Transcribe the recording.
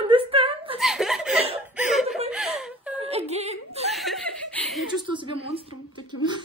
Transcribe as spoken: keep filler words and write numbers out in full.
Understand? Again. Я чувствую себя монстром таким.